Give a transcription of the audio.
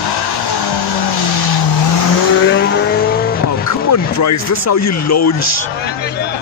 Oh, come on, bro. Is this how you launch?